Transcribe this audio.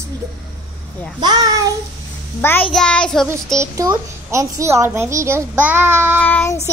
Video. Yeah. Bye. Bye guys. Hope you stay tuned and see all my videos. Bye.